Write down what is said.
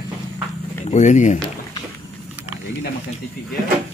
Oh, yang ni eh? Ha, yang ini nama saintifik dia.